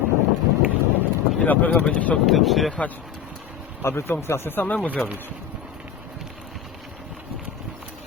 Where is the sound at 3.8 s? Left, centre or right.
Left.